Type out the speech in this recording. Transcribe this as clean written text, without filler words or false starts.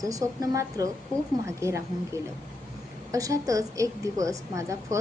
स्वप्न मात्र खूप मागे राहून गेलं. अशातच एक दिवस माझा फर्स्ट.